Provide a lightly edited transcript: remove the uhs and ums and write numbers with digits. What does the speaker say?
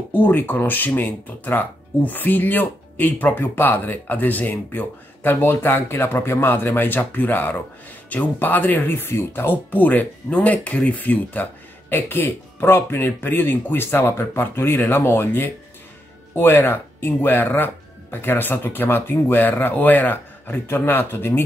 Un riconoscimento tra un figlio e il proprio padre, ad esempio, talvolta anche la propria madre, ma è già più raro. Cioè un padre rifiuta, oppure non è che rifiuta, è che proprio nel periodo in cui stava per partorire la moglie, o era in guerra, perché era stato chiamato in guerra, o era ritornato.